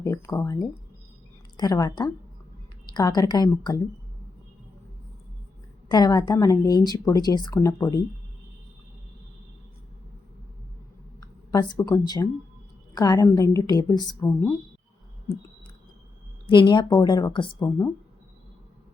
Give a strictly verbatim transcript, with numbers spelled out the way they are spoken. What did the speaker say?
వేపుకోవాలి. తర్వాత కాకరకాయ ముక్కలు, తర్వాత మనం వేయించి పొడి చేసుకున్న పొడి, పసుపు కొంచెం, కారం రెండు టేబుల్ స్పూను, ధనియా పౌడర్ ఒక స్పూను.